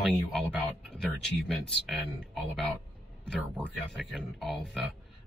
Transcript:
You all about their achievements and all about their work ethic and all the